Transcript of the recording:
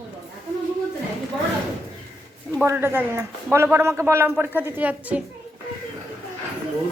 বড়টা জানি না, বলো বড় মাকে বলো আমি পরীক্ষা দিতে যাচ্ছি।